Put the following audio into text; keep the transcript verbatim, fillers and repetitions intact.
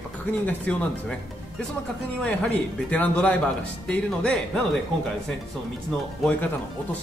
確認が必要なんですよね。で、その確認はやはりベテランドライバーが知っているので、なので今回はですね、その道の覚え方の落とし